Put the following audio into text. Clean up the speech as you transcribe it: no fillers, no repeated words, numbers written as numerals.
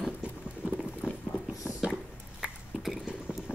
Okay.